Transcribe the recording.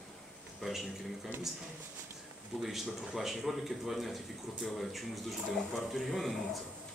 Теперішнього керівника міста. Були, йшли проплачені ролики, 2 дня тільки крутили чомусь дуже дивну Партію регіону НУЦа.